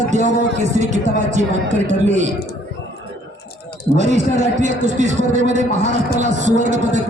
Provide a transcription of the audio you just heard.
देवभाऊ केसरी किताबाची मानकरी ठरली. वरिष्ठ राष्ट्रीय कुस्ती स्पर्धेमध्ये महाराष्ट्राला सुवर्ण पदक.